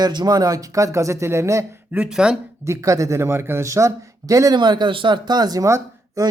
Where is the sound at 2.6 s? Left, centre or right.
Right.